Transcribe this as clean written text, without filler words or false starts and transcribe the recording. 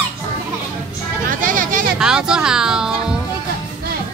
好，加油加油！好，坐好。